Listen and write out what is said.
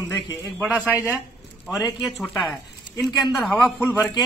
देखिए, एक बड़ा साइज है और एक ये छोटा है। इनके अंदर हवा फुल भर के।